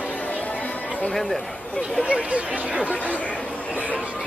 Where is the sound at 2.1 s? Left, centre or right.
Right.